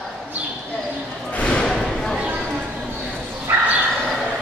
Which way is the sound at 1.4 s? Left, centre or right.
Left.